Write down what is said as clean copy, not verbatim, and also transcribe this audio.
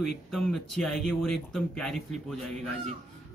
एकदम अच्छी आएगी और एकदम प्यारी फ्लिप हो जाएगी गाइस।